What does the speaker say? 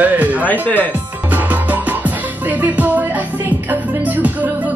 I like this. Baby boy, I think I've been too good of a